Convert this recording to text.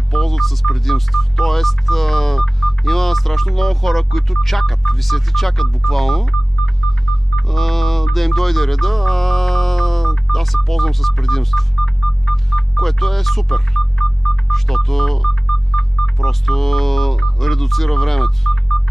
Ползват с предимство. Тоест, има страшно много хора, които чакат, висят и чакат буквално да им дойде реда, а аз се ползвам с предимство. Което е супер, защото просто редуцира времето.